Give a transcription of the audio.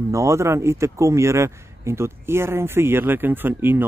Nader aan U te kom, Here, en tot eer en verheerliking van U naam.